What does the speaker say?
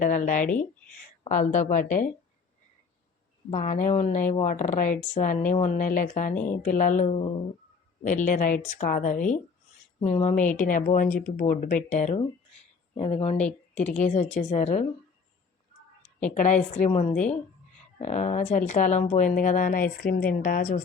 వాళ్ళ డాడీ వాళ్ళతో పాటే. బాగానే ఉన్నాయి వాటర్ రైడ్స్ అన్నీ ఉన్నాయిలే, కానీ పిల్లలు వెళ్ళే రైడ్స్ కాదు అవి. మినిమం 18 అబోవ్ అని చెప్పి బోర్డు పెట్టారు. ఇదిగోండి, తిరిగేసి వచ్చేసారు. ఇక్కడ ఐస్ క్రీమ్ ఉంది. చలికాలం పోయింది కదా అని ఐస్ క్రీమ్ తింటా.